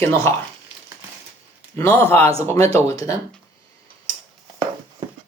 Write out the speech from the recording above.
Нога. Нога, запам'ятовуйте, да?